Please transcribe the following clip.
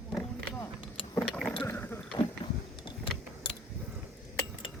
올라오니까.